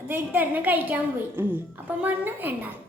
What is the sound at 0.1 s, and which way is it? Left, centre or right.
A woman's voice, right.